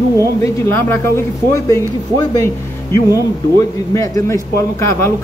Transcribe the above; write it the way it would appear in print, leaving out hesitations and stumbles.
O homem veio de lá pra cá, o que foi bem, o que foi bem? E o homem doido, metendo na espora no cavalo, o